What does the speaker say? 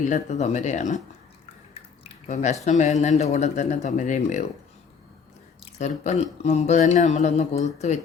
ഇല്ലാത്ത തൊമരയാണ്. അപ്പം കഷ്ണം വേകുന്നതിന്റെ കൂടെ തന്നെ തൊമരയും വേവും. സ്വല്പം മുമ്പ് തന്നെ നമ്മളൊന്ന് കുതിർത്ത്.